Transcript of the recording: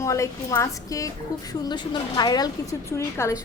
আলাইকুম। আজকে খুব সুন্দর সুন্দর ভাইরাল কিছু চুড়ির কালেকশন।